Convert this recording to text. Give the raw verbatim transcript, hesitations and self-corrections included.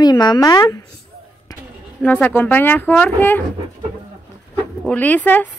Mi mamá, nos acompaña Jorge, Ulises.